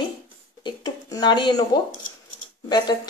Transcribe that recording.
একটু নাড়িয়ে নেবো ব্যাটারটা।